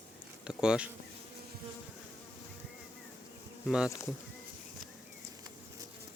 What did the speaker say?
Також матку.